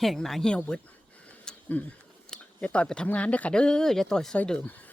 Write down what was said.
ห้งหน้าเหี่ยวเบิด ยายต้อยไปทำงานเด้อค่ะเด้อ ยายต้อยซอยเดิม